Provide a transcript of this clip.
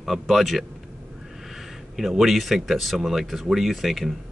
A budget. You know, what do you think that someone like this, what are you thinking?